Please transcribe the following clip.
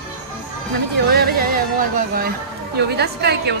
やめてよ、やめてよ、怖い怖い怖い。呼び出し会計。